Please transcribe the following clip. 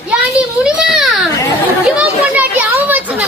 ஏண்டி முனிமா, இவன் பொண்டாட்டி அவன் வச்சிருந்தான்.